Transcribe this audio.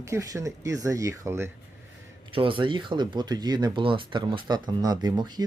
Франківщини і заїхали. Чого заїхали? Бо тоді не було у нас термостата на димохід.